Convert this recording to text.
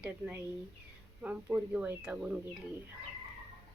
भेटत नाही. मग पोरगी वैतागून गेली.